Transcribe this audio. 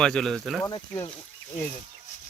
চলে যেত না? অনেক ইয়ে যেত।